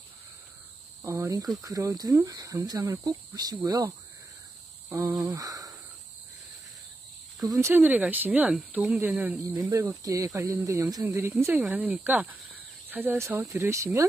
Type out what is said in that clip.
링크 걸어둔 영상을 꼭 보시고요. 그분 채널에 가시면 도움되는 이 맨발 걷기에 관련된 영상들이 굉장히 많으니까 찾아서 들으시면.